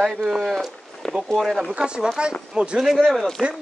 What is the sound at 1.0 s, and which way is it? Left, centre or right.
Speech, centre.